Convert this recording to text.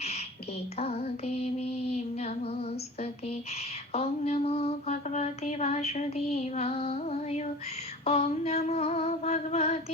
গীতা দেবী নমস্তুতে। ওম নমো ভগবতে বাসুদেবায়। ওম নমো ভগবতে।